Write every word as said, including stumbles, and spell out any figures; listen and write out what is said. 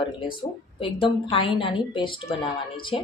કરી લેશું. તો એકદમ ફાઇન આની પેસ્ટ બનાવવાની છે.